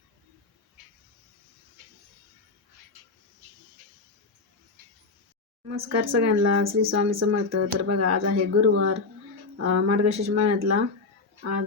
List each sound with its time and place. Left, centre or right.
5.6 s speech: right